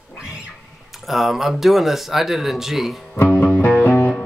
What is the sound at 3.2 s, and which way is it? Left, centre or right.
Music, left.